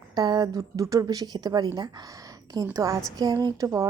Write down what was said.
একটা দুটোর বেশি খেতে পারি না, কিন্তু আজকে আমি একটু।